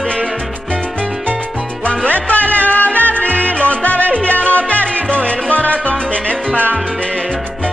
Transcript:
Cuando estoy lejos de ti, lo sabes ya no querido, el corazón se me expande.